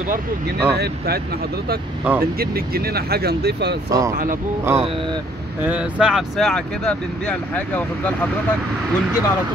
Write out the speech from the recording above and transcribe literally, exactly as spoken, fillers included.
برضو الجنينة آه. اهي بتاعتنا حضرتك. آه. بنجيب من الجنينة حاجة نظيفة ساق آه. على أبوه. آه. آه. آه ساعة بساعة كده بنبيع الحاجة، واخد بال حضرتك، ونجيب على طول.